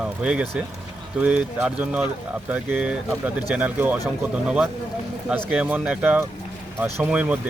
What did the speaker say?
হয়ে গেছে। তো তার জন্য আপনাদের চ্যানেলকেও অসংখ্য ধন্যবাদ। আজকে এমন একটা সময়ের মধ্যে।